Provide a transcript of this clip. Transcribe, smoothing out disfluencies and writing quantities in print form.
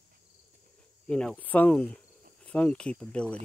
You know, phone capability.